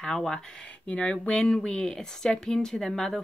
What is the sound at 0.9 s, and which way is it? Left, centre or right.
Speech, left.